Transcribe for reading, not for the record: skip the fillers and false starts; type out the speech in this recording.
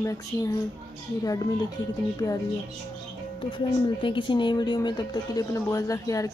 मैक्सियाँ हैं, ये रेड में देखिए कितनी प्यारी है। तो फ्रेंड मिलते हैं किसी नई वीडियो में, तब तक के लिए अपना बहुत ज़्यादा ख्याल।